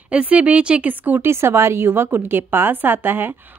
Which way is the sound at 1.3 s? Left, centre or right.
Right.